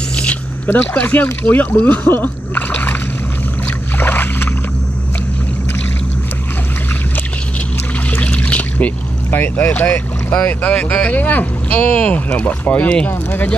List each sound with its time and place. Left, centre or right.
0.1 s a sound: centre
1.0 s speech: left
4.0 s boat: left
8.1 s speech: left
12.1 s speech: left
13.1 s speech: left